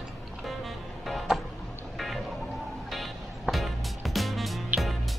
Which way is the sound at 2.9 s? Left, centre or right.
Centre.